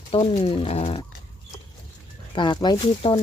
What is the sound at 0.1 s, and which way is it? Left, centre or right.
Speech, left.